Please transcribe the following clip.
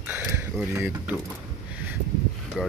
और ये दो।